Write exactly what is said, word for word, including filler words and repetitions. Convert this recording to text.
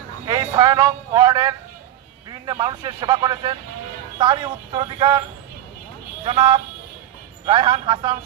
এই ছয় নং ওয়ার্ডের বিভিন্ন মানুষের সেবা করেছেন, তারই উত্তরাধিকার জনাব রায়হান হাসান।